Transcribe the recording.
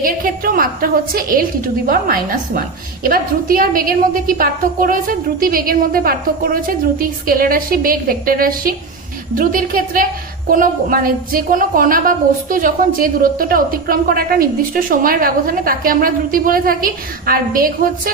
বেগের ক্ষেত্রেও মাত্রা হচ্ছে L T to the power -1। এবার দ্রুতি আর বেগের মধ্যে কি পার্থক্য রয়েছে? দ্রুতি বেগের মধ্যে পার্থক্য রয়েছে। দ্রুতি স্কেলার রাশি, বেগ ভেক্টর রাশি। দ্রুতির ক্ষেত্রে কোনো মানে যে কোনো কণা বা বস্তু যখন যে দূরত্বটা অতিক্রম করে একটা নির্দিষ্ট সময়ের ব্যবধানে, তাকে আমরা দ্রুতি বলে থাকি। আর বেগ হচ্ছে